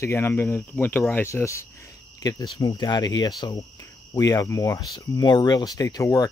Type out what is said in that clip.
Again, I'm going to winterize this, get this moved out of here so we have more real estate to work.